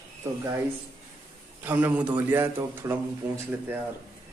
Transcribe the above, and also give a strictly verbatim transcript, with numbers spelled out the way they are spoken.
तो गाइस हमने मुंह धो लिया है, तो थोड़ा मुंह पोंछ लेते हैं यार।